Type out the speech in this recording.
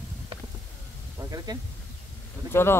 ¿Para qué? ¿Qué? Solo.